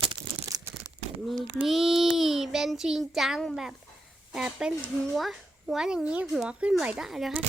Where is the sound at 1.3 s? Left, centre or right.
Centre.